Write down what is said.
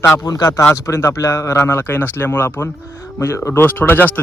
आता आपण का आता आजपर्यंत आपल्या रानाला काही नसल्यामुळं आपण म्हणजे डोस थोडा जास्त.